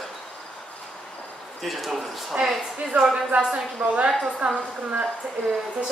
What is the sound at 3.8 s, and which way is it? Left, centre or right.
A woman's voice, right.